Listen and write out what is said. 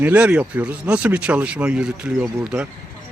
Neler yapıyoruz? Nasıl bir çalışma yürütülüyor burada?